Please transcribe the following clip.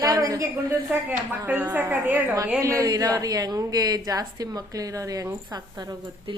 ಹಂಗೆ ಗುಂಡು ಸಾಕ ಮಕ್ಕಳನ್ನ ಸಾಕದ್ ಹೇಳು. ಮಕ್ಳು ಇರೋರು ಹೆಂಗೆ, ಜಾಸ್ತಿ ಮಕ್ಳು ಇರೋರು ಹೆಂಗ್ ಸಾಕ್ತಾರೋ ಗೊತ್ತಿಲ್ಲ.